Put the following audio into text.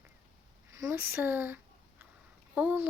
Nasıl? Oğlum.